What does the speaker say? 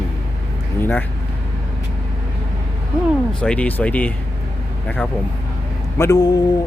นี่นะ สวยดีสวยดี นะครับผม มาดู